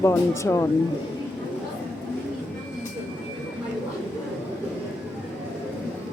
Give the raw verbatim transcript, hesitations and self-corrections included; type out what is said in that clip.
บอนชอน